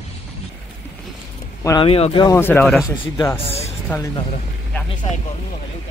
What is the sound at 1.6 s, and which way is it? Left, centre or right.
Speech, left.